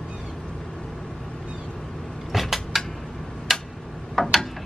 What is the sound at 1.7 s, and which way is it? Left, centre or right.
Vehicle, centre.